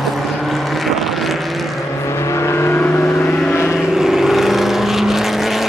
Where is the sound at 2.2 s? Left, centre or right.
Left.